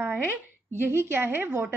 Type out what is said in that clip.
है, यही क्या है, वाटर।